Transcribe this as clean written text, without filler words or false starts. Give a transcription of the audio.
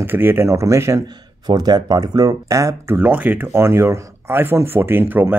Create an automation for that particular app to lock it on your iPhone 14 Pro Max.